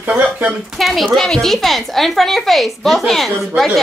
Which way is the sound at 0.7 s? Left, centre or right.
Centre.